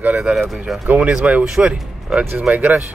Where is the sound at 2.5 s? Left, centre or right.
Right.